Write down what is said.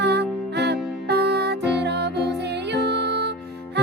아빠 들어보세요.